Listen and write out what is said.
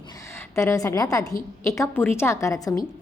तर सगळ्यात आधी एका पुरीच्या आकाराचं मी